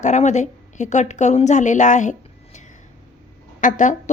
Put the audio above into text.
आकारामध्ये हे कट करून झालेलं आहे. आता.